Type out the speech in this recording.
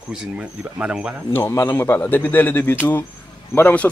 Kouzin mwen, li pa, madanm ou pa la? Non, madanm mwen pa la. Depi dè le debi tou, madanm mwen sot.